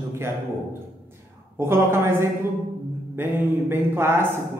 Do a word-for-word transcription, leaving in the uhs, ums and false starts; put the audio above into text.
Do que a do outro. Vou colocar um exemplo bem, bem clássico.